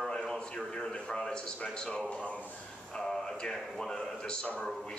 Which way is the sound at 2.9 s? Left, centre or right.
Centre.